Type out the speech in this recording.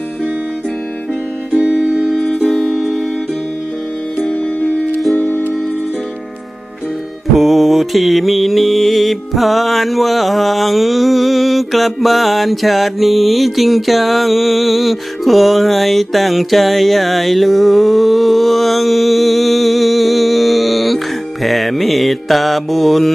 ผู้ที่มีนิพพานหวัง กลับบ้านชาตินี้จริงจัง ขอให้ตั้งใจใหญ่หลวง แผ่เมตตาบุญ